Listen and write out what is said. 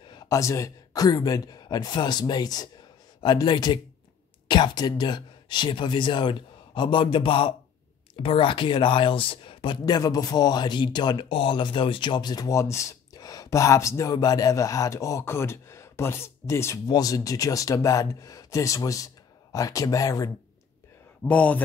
As a crewman and first mate, and later captained a ship of his own among the Barakian Isles, but never before had he done all of those jobs at once. Perhaps no man ever had or could, but this wasn't just a man, this was a Chimeran. More